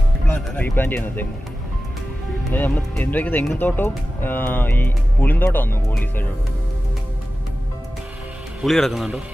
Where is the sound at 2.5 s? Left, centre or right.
Left.